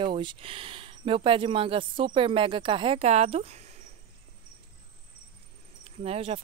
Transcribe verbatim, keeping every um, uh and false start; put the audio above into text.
Hoje. Meu pé de manga super mega carregado, né? Eu já